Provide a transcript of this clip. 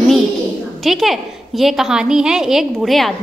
की। ठीक है, ये कहानी है एक बूढ़े आदमी।